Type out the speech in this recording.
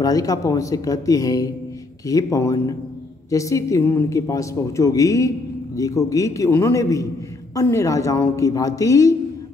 राधिका पवन से कहती हैं कि हे पवन, जैसे तुम उनके पास पहुंचोगी देखोगी कि उन्होंने भी अन्य राजाओं की भांति।